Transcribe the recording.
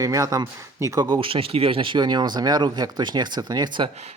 Wiem, ja tam nikogo uszczęśliwiać na siłę nie mam zamiaru. Jak ktoś nie chce, to nie chce.